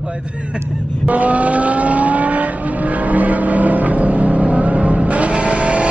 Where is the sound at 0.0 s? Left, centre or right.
Right.